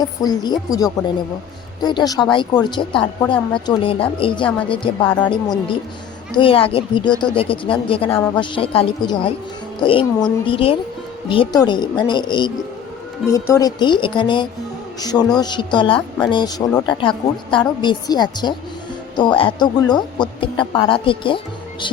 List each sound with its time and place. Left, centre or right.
0.2 s a woman's voice: centre